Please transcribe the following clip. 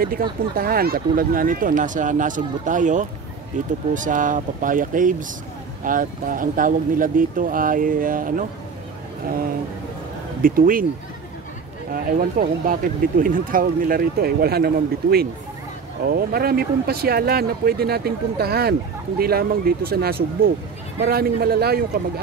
Pwede kang puntahan. Katulad nga nito, nasa Nasugbu tayo, dito po sa Papaya Caves. At ang tawag nila dito ay Bituin. Ewan ko kung bakit bituin ang tawag nila rito eh. Wala namang bituin. Oh, marami pong pasyalan na pwede nating puntahan. Hindi lamang dito sa Nasugbu. Maraming malalayong kamag